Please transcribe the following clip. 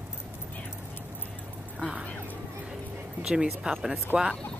Jimmy's popping a squat.